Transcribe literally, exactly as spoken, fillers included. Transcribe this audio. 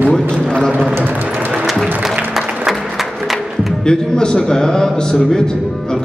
አላባራም። የጅብ መሰቃያ እስር ቤት።